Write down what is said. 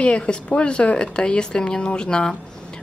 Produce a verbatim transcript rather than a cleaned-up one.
Я их использую, это если мне нужно